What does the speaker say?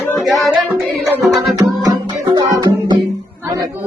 గ్యారంటీలను మనకు అందిస్తా ఉంది. మనకు.